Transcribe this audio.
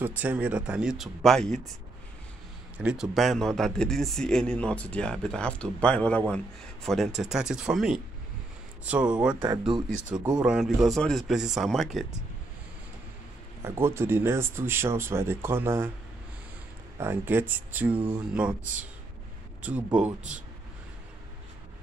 To tell me that I need to buy it. I need to buy another. They didn't see any nut there, but I have to buy another one for them to tighten it for me. So what I do is to go around, because all these places are market. I go to the next two shops by the corner and get two nuts, two bolts.